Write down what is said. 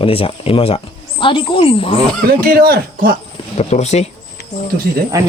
Ano sa? Imo sa? Adi ko yun ba? Ilang kilo ar? Kuha. 14. 14 day.